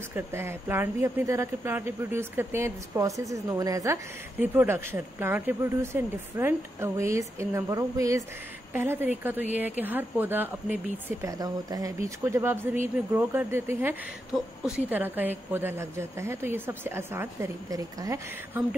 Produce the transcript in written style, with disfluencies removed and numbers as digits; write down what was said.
करता है। प्लांट भी अपनी तरह के प्लांट रिप्रोड्यूस करते हैं। This process is known as a reproduction. Plant reproduce in different ways, in number of ways. पहला तरीका तो ये है कि हर पौधा अपने बीज से पैदा होता है। बीज को जब आप ज़मीन में ग्रो कर देते हैं तो उसी तरह का एक पौधा लग जाता है। तो ये सबसे आसान तरीका है। हम।